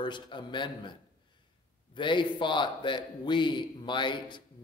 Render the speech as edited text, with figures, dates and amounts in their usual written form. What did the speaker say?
First Amendment. They fought that we might